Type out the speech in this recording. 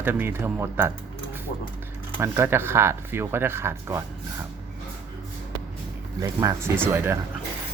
จะมีเทอร์โมตัด มันก็จะขาดฟิวก็จะขาดก่อนนะครับ เล็กมากสีสวยด้วยครับ